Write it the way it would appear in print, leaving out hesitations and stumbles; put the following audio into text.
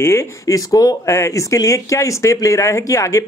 इसके लिए क्या स्टेप ले रहा है कि आगे।